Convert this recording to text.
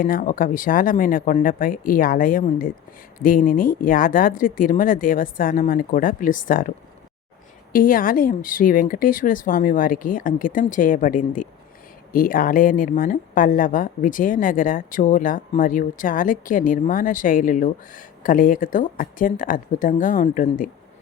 ఒక విశాలమైన కొండపై ఈ ఆలయం ఉంది. దీనిని యాదాద్రి తిరుమల దేవస్థానం అని కూడా పిలుస్తారు. ఈ ఆలయం శ్రీ వెంకటేశ్వర స్వామి వారికి అంకితం చేయబడింది. ఈ ఆలయ నిర్మాణం పల్లవ, విజయనగర, చోళ మరియు చాళుక్య నిర్మాణ శైలులు కలయికతో అత్యంత అద్భుతంగా ఉంటుంది.